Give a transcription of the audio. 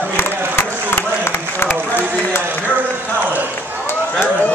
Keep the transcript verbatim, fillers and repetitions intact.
We have Christy Lane, a freshman at Meredith College.